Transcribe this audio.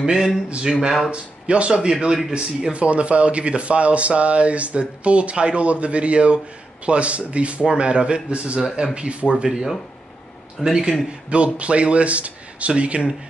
In, zoom out. You also have the ability to see info on the file, give you the file size, the full title of the video, plus the format of it. This is a MP4 video. And then you can build playlist so that you can